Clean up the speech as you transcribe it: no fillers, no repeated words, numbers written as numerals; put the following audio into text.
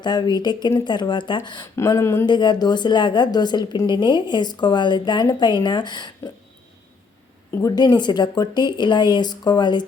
వీటెక్కిన తర్వాత మనం ముందుగా దోశలాగా దోశల పిండిని వేసుకోవాలి. దానిపైన గుడ్డిని చితకొట్టి ఇలా వేసుకోవాలి.